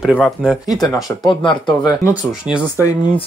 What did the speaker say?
prywatne i te nasze podnartowe. No cóż, nie zostaje mi nic